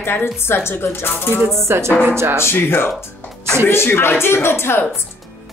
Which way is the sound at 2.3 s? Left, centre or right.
Left.